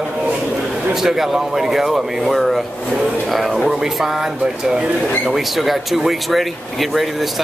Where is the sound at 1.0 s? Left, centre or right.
Centre.